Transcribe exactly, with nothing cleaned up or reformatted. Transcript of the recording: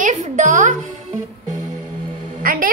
If the and if